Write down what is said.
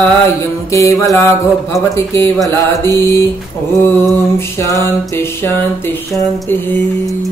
यं केवलाघो भवति केवलादि। ॐ शान्ति शान्ति शान्तिः।